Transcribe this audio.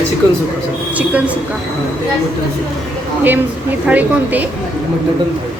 Chicken सुका sir. Chicken सुका. हां, ते मटन सुका. ही थाळी कोणती? मटन थाळी.